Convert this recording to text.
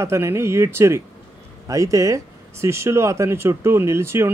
అతనిని ఈడ్చిరి. అయితే శిష్యులు అతని చుట్టూ నిలిచి.